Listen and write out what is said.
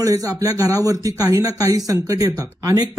आपल्या घरावरती काही ना काही संकट येतात. अनेक.